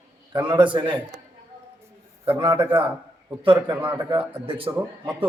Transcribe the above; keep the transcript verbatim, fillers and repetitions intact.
ಕನ್ನಡ ಸೇನೆ ಕರ್ನಾಟಕ, ಉತ್ತರ ಕರ್ನಾಟಕ ಅಧ್ಯಕ್ಷರು ಮತ್ತು.